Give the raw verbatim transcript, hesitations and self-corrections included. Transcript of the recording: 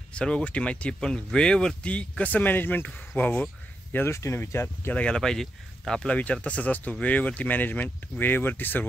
सर्व गोष्टी माहिती आहे, पण वेळेवरती कसं मॅनेजमेंट व्हावं या दृष्टीने विचार केला गेला पाहिजे. तर आपला विचार तसाच असतो, वेळेवरती मॅनेजमेंट, वेळेवरती सर्व.